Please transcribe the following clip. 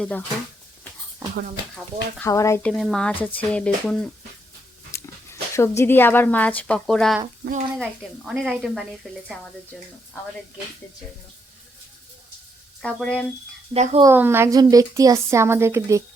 দেখো এখন আমরা খাবো। আর খাওয়ার আইটেমে মাছ আছে, বেগুন সবজি দিয়ে আবার মাছ পকোড়া, মানে অনেক আইটেম বানিয়ে ফেলেছে আমাদের জন্য, আমাদের গেস্টদের জন্য। তারপরে দেখো একজন ব্যক্তি আসছে আমাদেরকে।